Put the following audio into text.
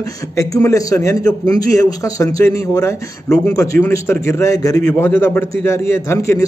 Accumulation यानी जो पूंजी है उसका संचय नहीं हो रहा है, लोगों का जीवन स्तर गिर रहा है, गरीबी बहुत ज़्यादा बढ़ती जा रही है, धन के।